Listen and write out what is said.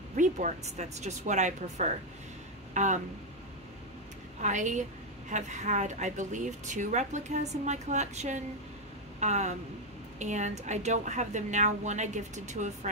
Reborns. That's just what I prefer. I have had, I believe, 2 replicas in my collection, and I don't have them now. One I gifted to a friend.